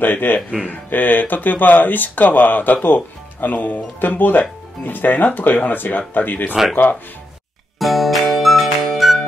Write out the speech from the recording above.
題で、例えば石川だと展望台行きたいなとかいう話があったりですとか。